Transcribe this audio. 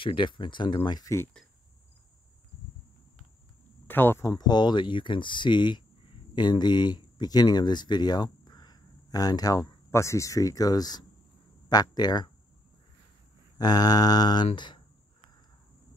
Difference under my feet. Telephone pole that you can see in the beginning of this video, and how Bussey Street goes back there. And